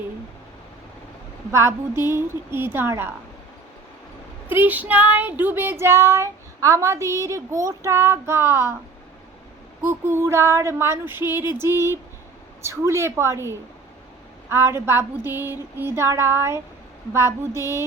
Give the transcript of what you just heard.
বাবুদের ইঁদারা। তৃষ্ণায় ডুবে যায় আমাদের গোটা গা। কুকুর আর মানুষের জীব ছুলে পড়ে, আর বাবুদের ইঁদারায় বাবুদের।